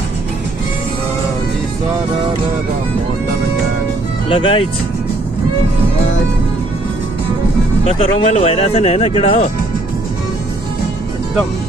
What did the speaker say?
ल गाइज, कस्तो रमाइलो भइरहेछ नि होइन केटा हो? एकदम।